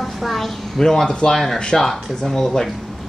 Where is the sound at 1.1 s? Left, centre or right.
Left.